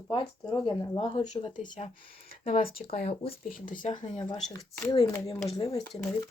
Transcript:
Здоров'я налагоджуватися. На вас чекає успіх і досягнення ваших цілей, нові можливості, нові.